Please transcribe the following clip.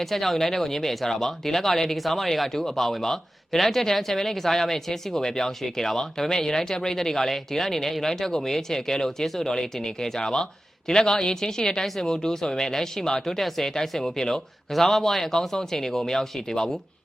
ချက်ကြောင့် United ကိုညှင်းပယ်ကြတာပါ။ဒီလက်ကလည်းဒီကစားမတွေကတူအပါဝင်ပါ။ United ထက်ချန်ပီယံလိဂ်ကစားရမယ့် Chelsea ကိုပဲပြောင်းရွှေ့ခဲ့တာပါ။ဒါပေမဲ့ United ပရိသတ်တွေကလည်းဒီလက်အနေနဲ့ United ကိုမရွေးချယ်ခဲ့လို့ကျေးဇူးတော်လေးတင်နေခဲ့ကြတာပါ။ဒီလက်ကအရင်ချင်းရှိတဲ့တိုက်စစ်မှုတူးဆိုပေမဲ့လက်ရှိမှာတိုးတက်ဆဲတိုက်စစ်မှုဖြစ်လို့ကစားမဘွားရဲ့အကောင်းဆုံးအချိန်တွေကိုမရောက်ရှိသေးပါဘူး။